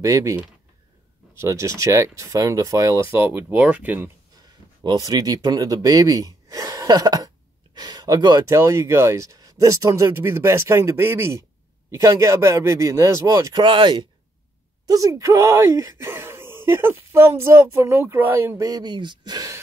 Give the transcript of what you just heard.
Baby. So I just checked, found a file I thought would work, and, well, 3D printed the baby. I gotta tell you guys, this turns out to be the best kind of baby. You can't get a better baby than this. Watch, cry. Doesn't cry. Yeah, thumbs up for no crying babies.